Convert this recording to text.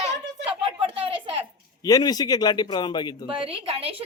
Support ಕೊಡ್ತಾವ್ರೆ sir. ಏನ್ ವಿಷಯಕ್ಕೆ ಗಲಾಟೆ ಪ್ರಾರಂಭ ಆಗಿದ್ದು? ಬರೀ ಗಣೇಶ.